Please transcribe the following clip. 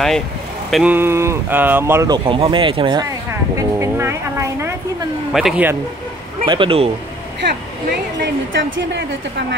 เป็น มรดกของพ่อแม่ใช่ไหมฮะ ใช่ค่ะเป็นไม้อะไรนะที่มัน ไม้ตะเคียน ไม้ประดู่ ค่ะไม้อะไรหนูจำชื่อไม่ได้เดี๋ยวจะประมาณ